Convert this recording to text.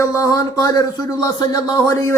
Radıyallahu anh kâle Resulullah sallallahu aleyhi ve